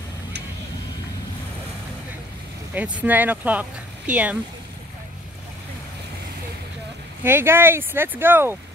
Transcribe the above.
It's 9 o'clock p.m. Hey guys, let's go.